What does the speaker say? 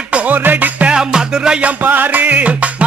போரடித்த மதுரையம் பாரு.